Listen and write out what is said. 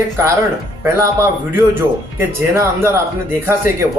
કારણ પહેલા આપ આ વિડીયો જો કે જેના અંદર આપને દેખાશે કે.